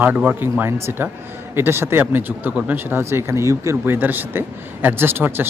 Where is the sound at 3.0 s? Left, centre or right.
Right.